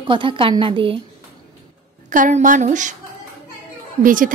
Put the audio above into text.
কথা কান্না দিয়ে, কারণ মানুষ বেঁচে।